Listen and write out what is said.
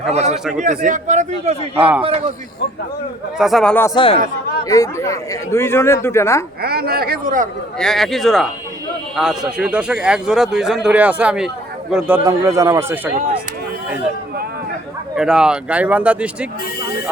দেখাবার চেষ্টা করতেছি। হ্যাঁ চাচা ভালো আছেন? এই দুইজনের দুটো না? একই জোড়া। আচ্ছা সেই দর্শক, এক জোড়া দুইজন ধরে আছে। আমি গরুর দরদামগুলো জানাবার চেষ্টা করতেছি। এই যে এটা গাইবান্ধা ডিস্ট্রিক্ট।